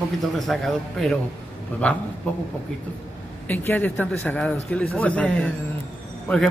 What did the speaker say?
Poquito rezagados, pero pues vamos poco a poquito. ¿En qué área están rezagados? ¿Qué les hace falta? Por ejemplo,